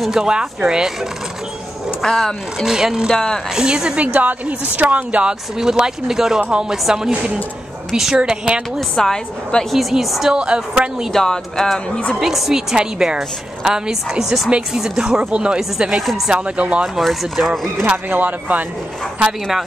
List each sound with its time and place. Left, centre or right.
0.1 s speech: centre
2.0 s speech: centre
2.6 s speech: centre
4.0 s a woman's voice: right
5.6 s speech: centre
8.7 s a woman's voice: centre
9.7 s a woman's voice: centre
10.3 s a woman's voice: centre
11.1 s a woman's voice: centre
12.2 s a woman's voice: centre
12.7 s a woman's voice: centre
17.0 s a woman's voice: centre
18.1 s a woman's voice: right